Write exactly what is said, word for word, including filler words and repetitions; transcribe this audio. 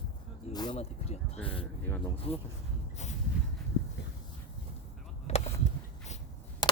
이거 위험한 태클이었다. 응, 이건 너무 성급했어.